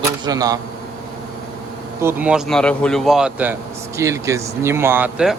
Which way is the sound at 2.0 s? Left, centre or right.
Centre.